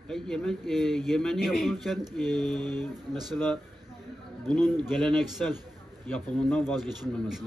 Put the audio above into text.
Yemeni yapılırken mesela bunun geleneksel yapımından vazgeçilmemesi.